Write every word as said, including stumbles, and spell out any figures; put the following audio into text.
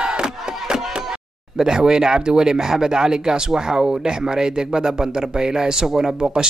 Madaxweyne Cabdiweli Maxamed Cali Gaas waxa uu dhex maray degmada Bandarbayla, isagoona booqasho.